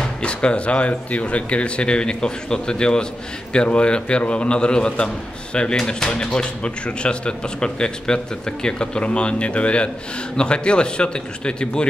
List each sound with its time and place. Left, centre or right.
0.2 s speech: left